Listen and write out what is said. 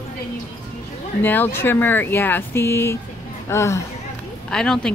Nail trimmer, yeah, see? I don't think